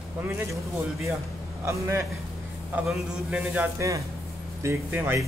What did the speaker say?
Mummy ने झूठ बोल दिया। अब हम दूध लेने जाते हैं, देखते हैं भाई।